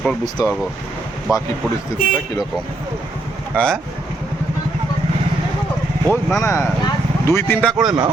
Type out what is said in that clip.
পর বুঝতে পারবো বাকি পরিস্থিতিটা কীরকম। হ্যাঁ, ও না না, 2-3টা করে নাও।